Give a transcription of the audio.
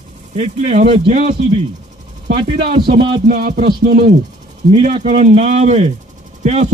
એટલે હવે જ્યાં સુધી પાટીદાર સમાજના આ પ્રશ્નોનું નિરાકરણ ના આવે ત્યાં.